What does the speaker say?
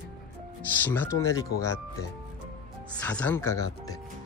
シマトネリコがあって、サザンカがあって。